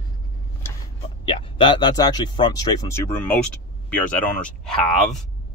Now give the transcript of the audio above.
But yeah, that's actually straight from Subaru. Most BRZ owners have